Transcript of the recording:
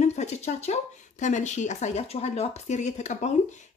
ፈጭቻቸው ተመልሼ አሳያችኋለሁ። Upstair እየተቀባሁኝ።